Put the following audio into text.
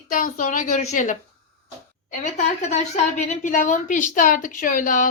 Sonra görüşelim. Evet arkadaşlar, benim pilavım pişti artık, şöyle.